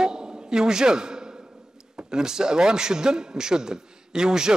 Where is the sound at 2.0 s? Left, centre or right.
Centre.